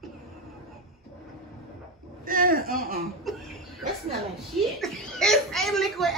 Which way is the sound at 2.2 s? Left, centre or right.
Right.